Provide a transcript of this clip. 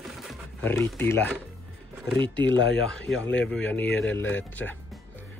Ritilä ja levy ja niin edelleen, että se.